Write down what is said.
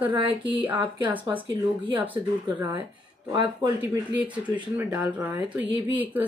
कर रहा है कि आपके आसपास के लोग ही आपसे दूर कर रहा है, तो आपको अल्टीमेटली एक सिचुएशन में डाल रहा है। तो ये भी एक तरह।